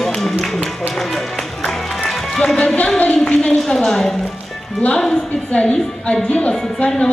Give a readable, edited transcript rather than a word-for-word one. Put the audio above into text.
Республики. Шахбазян Валентина Николаевна, главный специалист отдела социального